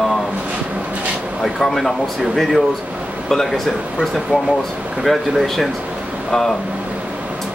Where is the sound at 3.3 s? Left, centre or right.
Centre.